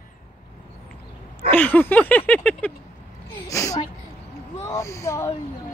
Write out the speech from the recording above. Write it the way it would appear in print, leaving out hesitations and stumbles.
Like,